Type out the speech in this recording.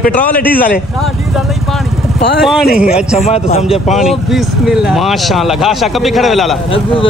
پٹرول ہے، ڈیزل ہے؟ نہ، ڈیزل نہیں، پاݨی۔ پاݨی، اچھا، میں تو سمجھے پاݨی۔ او بسم اللہ۔ ماشاءاللہ، گھاہ شاہ کپی کھڑے وے لالا؟